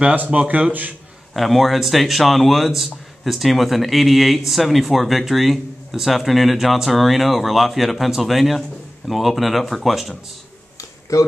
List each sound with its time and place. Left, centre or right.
0.1 s speech: right
1.3 s speech: centre
11.1 s speech: left